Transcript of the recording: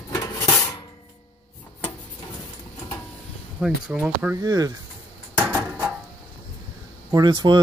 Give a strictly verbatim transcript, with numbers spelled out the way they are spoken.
I think it's gonna look pretty good. Where this was.